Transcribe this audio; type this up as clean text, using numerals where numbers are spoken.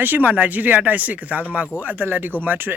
လက်ရှိမှာနိုင်ဂျီးရီးယားတိုက်စစ်ကစားသမားကိုအက်တလက်တီကိုမက်ဒရစ်